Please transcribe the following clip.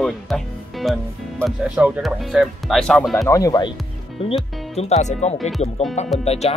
Đây, mình sẽ show cho các bạn xem tại sao mình lại nói như vậy. Thứ nhất, chúng ta sẽ có một cái chùm công tắc bên tay trái.